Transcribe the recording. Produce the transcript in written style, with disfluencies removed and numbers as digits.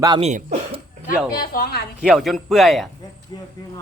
บ้ามีเคี่ยว แค่สองอัน เคี่ยวจนเปื่อยอ่ะ เคี่ยวพี่